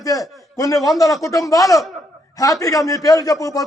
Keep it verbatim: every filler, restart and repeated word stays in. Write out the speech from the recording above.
కొన్ని వందల కుటుంబాలు హ్యాపీగా మీ పేరు చెప్పుకు.